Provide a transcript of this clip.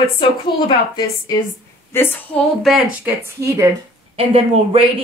What's so cool about this is this whole bench gets heated and then will radiate.